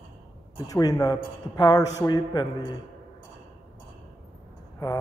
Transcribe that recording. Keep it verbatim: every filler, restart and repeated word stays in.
Between the, the PowerSweep and the uh,